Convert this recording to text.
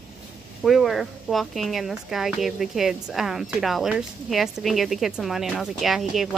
We were walking and this guy gave the kids $2. He asked if he can give the kids some money, and I was like, yeah, he gave